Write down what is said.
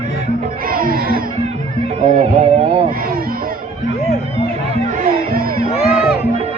โอ้โห